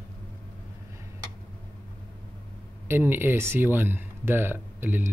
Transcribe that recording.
NAC1 ده.